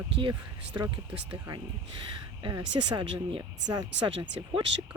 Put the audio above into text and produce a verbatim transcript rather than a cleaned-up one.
Років, строків достигання. Всі саджані, саджанці в горщиках.